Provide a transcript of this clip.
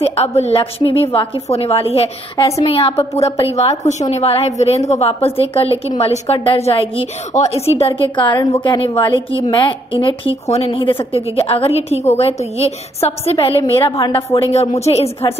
से अब लक्ष्मी भी वाकिफ होने वाली है। ऐसे में यहाँ पर पूरा परिवार खुश होने वाला है वीरेंद्र को वापस देखकर, लेकिन मलिश्का डर जाएगी और इसी डर के कारण वो कहने वाले कि मैं इन्हें ठीक होने नहीं दे सकती हूँ, क्योंकि अगर ये ठीक हो गए तो ये सबसे पहले मेरा भांडा फोड़ेंगे और मुझे इस घर से।